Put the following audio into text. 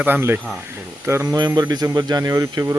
आणलंय. हां, बरोबर. तर नोव्हेंबर, डिसेंबर, जानेवारी, फेब्रुवारी.